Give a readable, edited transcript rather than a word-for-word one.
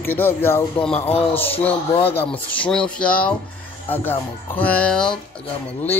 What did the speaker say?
It up, y'all. Doing my own shrimp bar. I got my shrimps, y'all. I got my crab. I got my